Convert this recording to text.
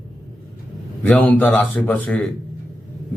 যেমন তার আশেপাশে।